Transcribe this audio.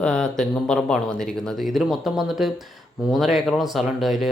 തെങ്ങും പറമ്പാണ് വന്നിരിക്കുന്നത്. ഇതിൽ മൊത്തം വന്നിട്ട് 3.5 ഏക്കറോളം സ്ഥലമുണ്ട്. അതിൽ